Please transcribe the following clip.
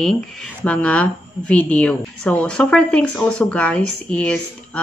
Mga video. So, super thanks also guys is